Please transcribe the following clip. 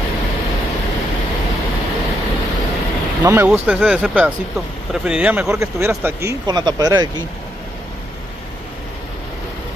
No me gusta ese pedacito. Preferiría mejor que estuviera hasta aquí con la tapadera de aquí.